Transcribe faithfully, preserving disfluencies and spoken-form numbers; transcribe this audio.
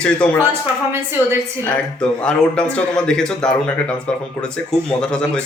তোমরা। ফার্স্ট পারফরমেন্সই ওদের ছিল। একদম। আর ওর ডান্সটাও তোমরা দেখেছো, দারুণ একটা ডান্স পারফর্ম করেছে, খুব মজা টজা হয়েছে।